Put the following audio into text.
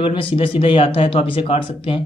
में सीधा सीधा ही आता है तो आप इसे काट सकते हैं।